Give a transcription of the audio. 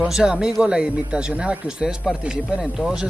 Entonces, amigos, la invitación es a que ustedes participen en todos